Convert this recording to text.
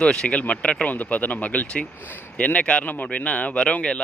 சந்தோஷங்கள் மற்றற்ற வந்து பார்த்தோன்னா மகிழ்ச்சி. என்ன காரணம் அப்படின்னா வரவங்க.